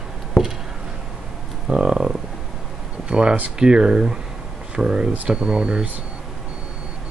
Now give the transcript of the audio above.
The last gear for the stepper motors.